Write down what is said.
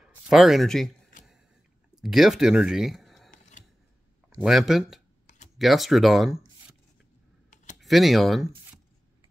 Fire Energy, Gift Energy, Lampent, Gastrodon, Finneon,